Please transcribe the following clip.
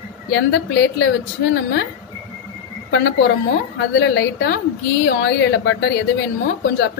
எந்த பிளேட்டில் வச்சு நம்ம பண்ண போகிறோமோ அதில் லைட்டாக கீ, ஆயில் இல்லை பட்டர் எது வேணுமோ கொஞ்சம்.